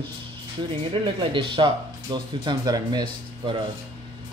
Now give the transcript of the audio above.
Shooting, it didn't look like they shot those two times that I missed, but.